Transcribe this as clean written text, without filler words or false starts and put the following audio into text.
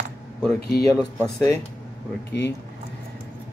Por aquí ya los pasé, por aquí.